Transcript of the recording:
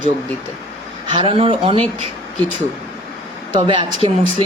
যোগ দিতে। হারানোর অনেক কিছু, তবে আজকে মুসলিম।